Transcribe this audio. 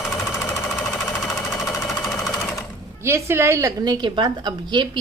ये सिलाई लगने के बाद अब ये